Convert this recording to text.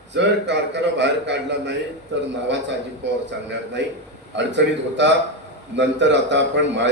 जर कारखाना बाहेर काढला नाही तर नावाचा अजित पवार सांगणार नाही. अडचणीत होता, नंतर आता आपण.